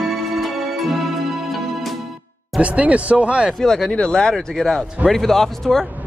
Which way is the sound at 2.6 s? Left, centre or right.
Right.